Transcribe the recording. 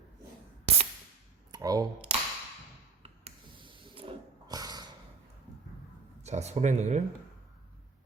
어우. 자, 소렌을.